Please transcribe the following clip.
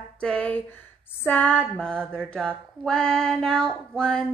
Day. Sad Mother Duck went out one.